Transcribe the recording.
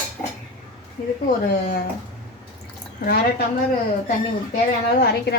இதுக்கு ஒரு அரை டம்ளர் தண்ணி தேவையான அளவு அரைக்கிற.